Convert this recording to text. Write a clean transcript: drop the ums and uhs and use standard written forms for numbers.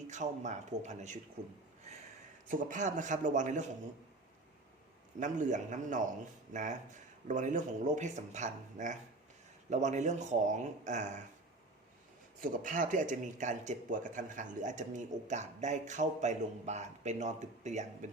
เข้ามาพัวพันในชีวิตคุณ สุขภาพนะครับ ระวังในเรื่องของ น้ำเหลืองน้ำหนองนะระวังในเรื่องของโรคเพศสัมพันธ์นะ ระวังในเรื่องของ สุขภาพที่อาจจะมีการเจ็บป่วยกระทันหัน หรืออาจจะมีโอกาสได้เข้าไปโรงพยาบาลไปนอนติดเตียงเป็น